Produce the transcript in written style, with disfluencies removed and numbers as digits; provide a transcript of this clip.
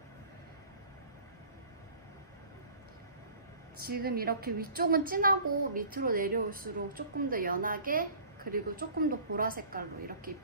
지금 이렇게 위쪽은 진하고 밑으로 내려올수록 조금 더 연하게, 그리고 조금 더 보라 색깔로 이렇게.